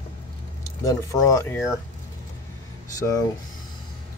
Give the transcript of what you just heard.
Then the front here. So.